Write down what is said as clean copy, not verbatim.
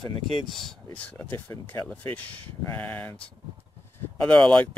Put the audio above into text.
And the kids, it's a different kettle of fish, and although I like